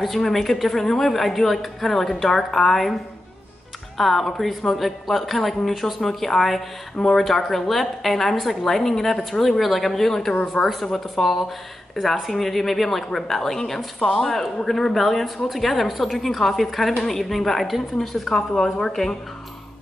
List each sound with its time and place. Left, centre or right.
0.0 s a woman's voice: centre
4.0 s a woman's voice: centre